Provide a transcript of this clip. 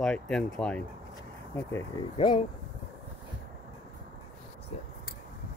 Slight incline. Okay, here you go. That's it.